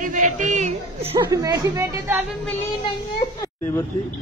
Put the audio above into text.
मेरी बेटी तो अभी मिली नहीं है। लेबर थी।